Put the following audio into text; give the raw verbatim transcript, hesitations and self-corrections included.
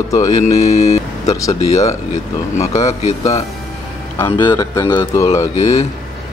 Foto ini tersedia gitu, maka kita ambil rectangle tool lagi.